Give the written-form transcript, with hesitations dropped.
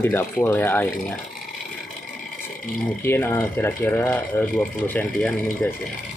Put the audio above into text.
Tidak full ya airnya. Mungkin kira-kira 20 sentian ini guys ya.